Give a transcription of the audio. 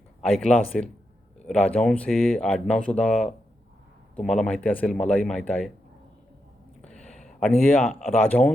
ऐकला असेल. राजहंस हे आडनावसुद्धा तुम्हाला माहिती असेल, मलाही माहीत आहे. आणि हे राजहंस.